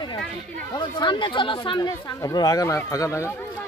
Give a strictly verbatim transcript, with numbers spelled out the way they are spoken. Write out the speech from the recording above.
সামনে চলো, সামনে সামনে। আপনার আগান, আগান, আগান।